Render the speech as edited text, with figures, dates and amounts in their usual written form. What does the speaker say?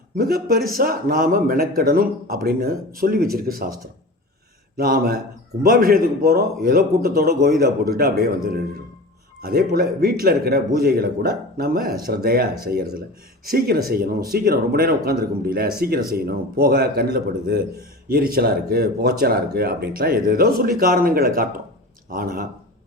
மிக பெருசாக நாம் மெனக்கெடணும் அப்படின்னு சொல்லி வச்சிருக்கு சாஸ்திரம். நாம் கும்பாபிஷேகத்துக்கு போகிறோம், ஏதோ கூட்டத்தோட கோவிந்தா போட்டுக்கிட்டு அப்படியே வந்து நின்றுடுறோம். அதே போல் வீட்டில் இருக்கிற பூஜைகளை கூட நம்ம ஸ்ரத்தையாக செய்கிறதில்ல. சீக்கிரம் செய்யணும், சீக்கிரம் ரொம்ப நேரம் உட்காந்துருக்க முடியல, சீக்கிரம் செய்யணும், போக கண்ணில் படுது, எரிச்சலாக இருக்குது, புகைச்சலாக இருக்குது அப்படின்ட்டுலாம் எது ஏதோ சொல்லி காரணங்களை காட்டுறோம். ஆனால்